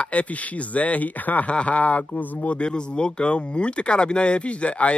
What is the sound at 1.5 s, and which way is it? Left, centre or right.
Speech, left.